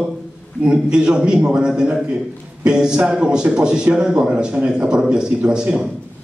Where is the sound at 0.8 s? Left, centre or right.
Centre.